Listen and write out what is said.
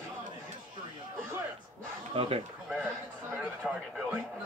Okay. Merrick, clear to the target building.